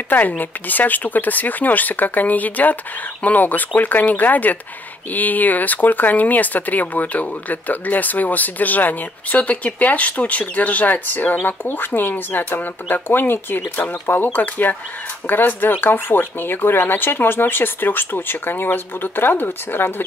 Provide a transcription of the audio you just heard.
Капитальные. 50 штук это свихнешься, как они едят много, сколько они гадят и сколько они места требуют для своего содержания. Все-таки 5 штучек держать на кухне, не знаю, там на подоконнике или там на полу, как я, гораздо комфортнее. Я говорю, а начать можно вообще с 3 штучек. Они вас будут радовать.